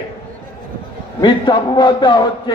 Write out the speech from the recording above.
মিথ্যা অপবাদ দেওয়া হচ্ছে।